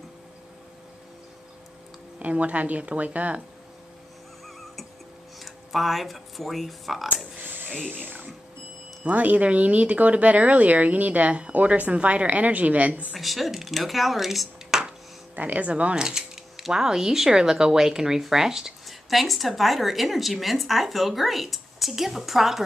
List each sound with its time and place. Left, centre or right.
2.1 s speech: right
5.4 s speech: centre
7.3 s a sound: right
7.9 s speech: right
13.1 s speech: centre
14.7 s a sound: centre
15.3 s speech: right
15.7 s speech: right
18.9 s speech: centre